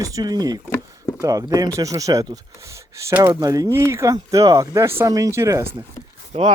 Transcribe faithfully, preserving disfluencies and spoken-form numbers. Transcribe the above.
Цю лінійку. Так, дивимося, що ще тут. Ще одна лінійка. Так, де ж саме інтересне?